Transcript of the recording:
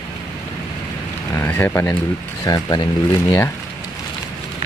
Nah, saya panen dulu ini ya.